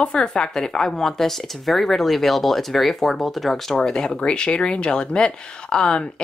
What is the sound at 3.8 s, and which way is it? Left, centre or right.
Speech, left.